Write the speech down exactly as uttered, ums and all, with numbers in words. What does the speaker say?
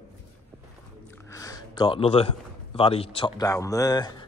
Got another Vaddy top down there.